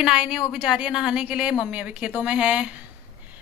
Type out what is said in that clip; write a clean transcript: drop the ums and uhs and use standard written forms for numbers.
नहाई नहीं, वो भी जा रही है नहाने के लिए। मम्मी अभी खेतों में है।